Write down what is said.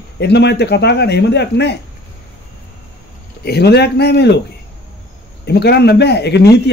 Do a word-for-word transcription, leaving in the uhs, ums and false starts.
එන්න මයිත් එක්ක කතා කරන්න. එහෙම දෙයක් නෑ. එහෙම දෙයක් නෑ මේ ලෝකේ. එහෙම කරන්න බෑ. ඒක නීතිය.